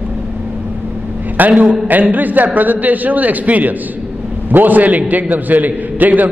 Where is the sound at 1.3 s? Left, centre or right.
Right.